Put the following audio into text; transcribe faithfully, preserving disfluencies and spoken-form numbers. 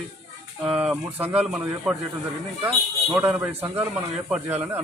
ఆ, మూడు సంఘాలు మనం ఏర్పాటు చేయడం జరిగింది. ఇంకా నూట ఎనభై సంఘాలు మనం ఏర్పాటు చేయాలని.